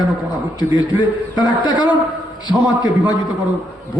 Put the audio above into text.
কেন করা হচ্ছে দেশ জুড়ে? তার একটা কারণ, সমাজকে বিভাজিত করো।